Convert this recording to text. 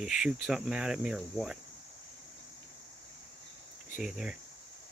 Shoot something out at me or what? See it there?